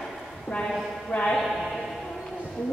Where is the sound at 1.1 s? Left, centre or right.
Left.